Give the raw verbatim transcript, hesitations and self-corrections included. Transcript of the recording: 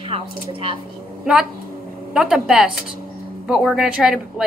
House of the Taffy. Not, not the best, but we're gonna try to like.